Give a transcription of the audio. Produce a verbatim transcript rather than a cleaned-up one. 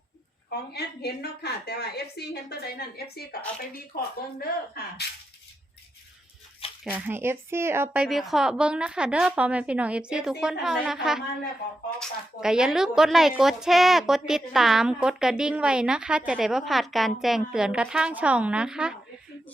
ของแอดเห็นเนาะค่ะ แต่ว่า FC เห็นตัวใดนั่น FC ก็เอาไปวิเคราะห์เบิ่งเด้อค่ะ ก็ให้ FC เอาไปวิเคราะห์เบิ่งนะคะ เด้อพ่อแม่พี่น้อง FC ทุกคนเฮานะคะ ก็อย่าลืมกดไลค์กดแชร์กดติดตามกดกระดิ่งไว้นะคะ จะได้บ่พลาดการแจ้งเตือนกับทางช่องนะคะ